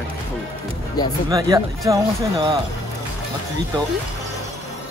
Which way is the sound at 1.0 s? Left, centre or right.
Centre.